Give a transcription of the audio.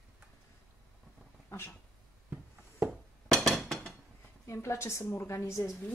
Așa. Mie îmi place să mă organizez bine.